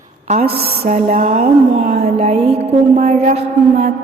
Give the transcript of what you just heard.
আসসালামু আলাইকুম।